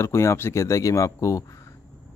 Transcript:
कोई आपसे कहता है कि मैं आपको